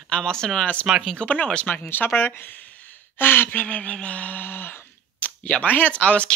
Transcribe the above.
I'm also known as Smart King Couponer or Smart King Shopper. Blah, blah, blah, blah. Yeah, my hands always.